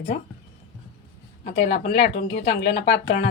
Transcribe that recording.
आता याला आपण लाटून घेऊ चांगलं ना पातळ ना.